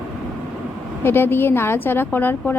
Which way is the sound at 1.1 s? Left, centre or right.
Left.